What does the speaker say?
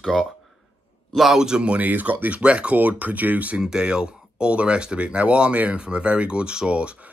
Got loads of money. He's got this record producing deal, all the rest of it. Now, I'm hearing from a very good source.